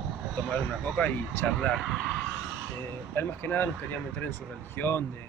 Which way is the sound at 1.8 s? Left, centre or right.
Centre.